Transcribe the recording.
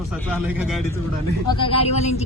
चालय का गाडीचं उडाले? गाडीवाल्यांची.